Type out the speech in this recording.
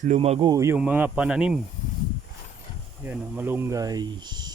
Lumago yung mga pananim. Yan, oh, malunggay.